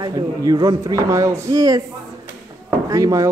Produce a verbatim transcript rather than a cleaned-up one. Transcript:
I do. And you run three miles? Yes. Three miles.